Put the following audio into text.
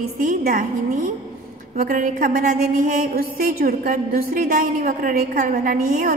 सी दाहिनी वक्र रेखा बना देनी है, उससे जुड़कर दूसरी दाहिनी वक्र रेखा बनानी है और।